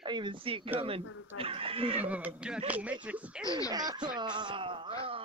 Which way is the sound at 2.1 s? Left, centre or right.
Centre.